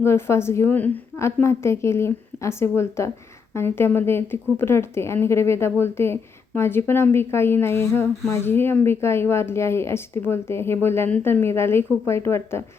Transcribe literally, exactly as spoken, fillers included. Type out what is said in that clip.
गळफास घेऊन आत्महत्या केली असे बोलतात आणि त्यामध्ये ती खूप रडते. आणि इकडे वेदा बोलते, माझी पण अंबिका आई नाही ह, माझीही अंबिका आई वारली आहे अशी ती बोलते. हे बोलल्यानंतर मीरालाही खूप वाईट वाटतं.